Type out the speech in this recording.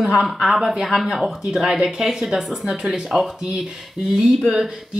Haben, aber wir haben ja auch die drei der Kelche. Das ist natürlich auch die Liebe, die